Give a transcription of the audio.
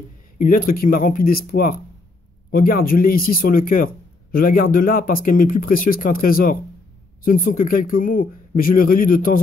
Une lettre qui m'a rempli d'espoir. Regarde, je l'ai ici sur le cœur. Je la garde là parce qu'elle m'est plus précieuse qu'un trésor. Ce ne sont que quelques mots, mais je les relis de temps.